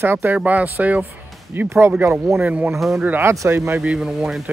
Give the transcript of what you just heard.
Out there by itself, you probably got a 1 in 100. I'd say maybe even a 1 in